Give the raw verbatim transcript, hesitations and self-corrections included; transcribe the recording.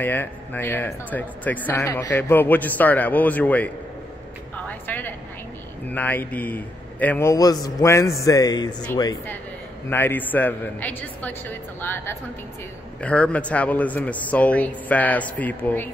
Yet, not yet. Takes takes time. Okay, but what'd you start at? What was your weight? Oh, I started at ninety. ninety. And what was Wednesday's weight? ninety-seven. ninety-seven. I just fluctuates a lot. That's one thing too. Her metabolism is so Crazy fast, people. Crazy.